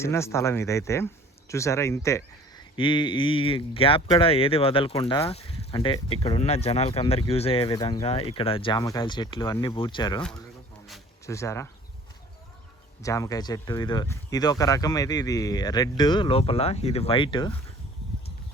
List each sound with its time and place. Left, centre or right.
0.0 s speech: centre
11.3 s speech: centre
13.0 s speech: centre